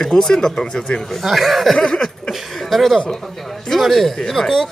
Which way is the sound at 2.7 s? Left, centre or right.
Centre.